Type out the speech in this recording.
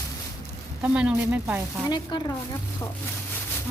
ทำไมน้องเล็บไม่ไปคะ ไม่ได้ก็รอรับของ